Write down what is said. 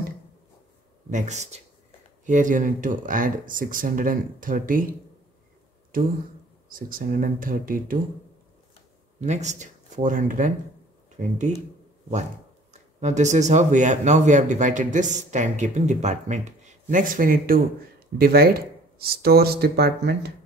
Next, here you need to add 630 to 632. Next, 421. Now this is how we have divided this timekeeping department. Next, we need to divide stores department.